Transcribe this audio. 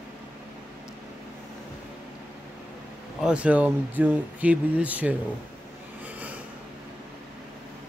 Also, I'm keeping this channel.